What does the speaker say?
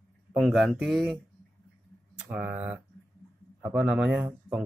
Pengganti apa namanya?